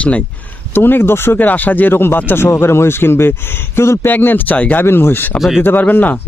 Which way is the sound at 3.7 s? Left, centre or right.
Left.